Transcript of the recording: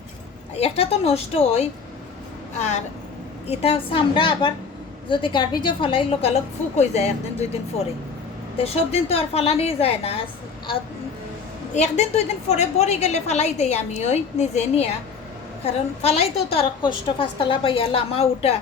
একটা তো নষ্ট অয়, আর ইটা চামড়া আবার যদি গার্বেজো ফালাই লগালগ ফুক অই যায় একদিন দুই দিন পরে। তে সব দিন তো আর ফালানি যায় না। আর একদিন দুই দিন পরে ভরি গেলে ফালাই দেই আমি ওই নিজে নিয়া, কারণ ফালাইতেও তো আর কষ্ট, পাঁচতলা বাইয়া লামা উঠা।